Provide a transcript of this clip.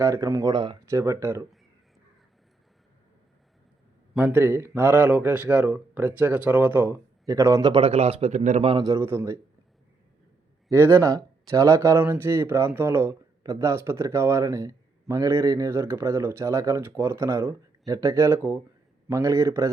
కార్యక్రమం కూడా చేపట్టారు. మంత్రి నారా లోకేష్ గారు ప్రత్యేక చొరవతో ఇక్కడ 100 పడకల ఆసుపత్రి నిర్మాణం జరుగుతుంది. ఏదైనా చాలా కాలం నుంచి ఈ ప్రాంతంలో పెద్ద ఆసుపత్రి కావాలని మంగళగిరి నియోజకవర్గ ప్రజలు చాలా కాలం నుంచి కోరుతున్నారు. ఎట్టకేలకు మంగళగిరి ప్రజ.